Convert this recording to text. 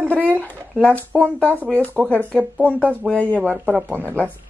El drill, las puntas, voy a escoger qué puntas voy a llevar para ponerlas.